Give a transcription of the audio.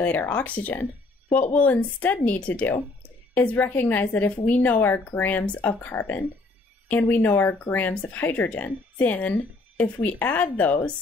Our oxygen. What we'll instead need to do is recognize that if we know our grams of carbon and we know our grams of hydrogen, then if we add those,